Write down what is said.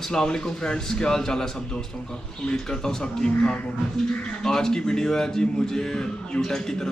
अस्सलाम वालेकुम फ्रेंड्स, क्या हाल चाल है सब दोस्तों का। उम्मीद करता हूँ सब ठीक ठाक होंगे। आज की वीडियो है जी, मुझे यूटेक की तरफ।